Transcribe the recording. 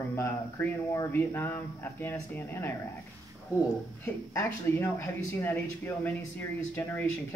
From Korean War, Vietnam, Afghanistan, and Iraq. Cool. Hey, actually, you know, have you seen that HBO miniseries, Generation Kill?